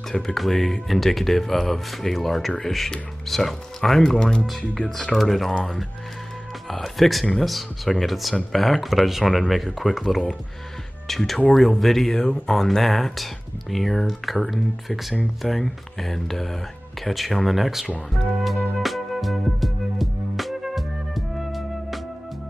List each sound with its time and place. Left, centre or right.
0.3 s speech: centre
5.1 s speech: centre
5.5 s speech: left
6.7 s speech: centre
18.8 s music: centre